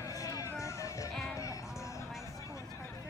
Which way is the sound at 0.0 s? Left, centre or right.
Left.